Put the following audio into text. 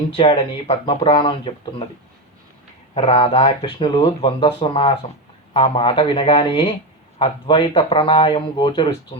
జన్మించాడని పద్మపురాణం చెబుతున్నది. రాధాకృష్ణులు ద్వంద్వ సమాసం. ఆ మాట వినగానే అద్వైత ప్రణాయం గోచరిస్తుంది.